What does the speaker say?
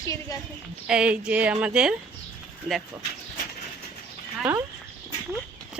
এই যে আমাদের দেখো। হ্যাঁ।